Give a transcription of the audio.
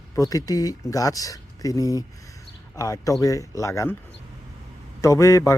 প্রতিটি গাছ তিনি টবে লাগান। টবে।